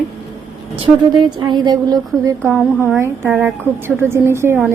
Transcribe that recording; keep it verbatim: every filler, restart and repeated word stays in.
ছোটদের চাহিদাগুলো খুবই কম হয়, তারা খুব ছোট জিনিসেই অনেক।